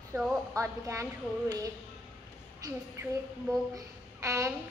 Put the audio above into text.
So I began to read history book and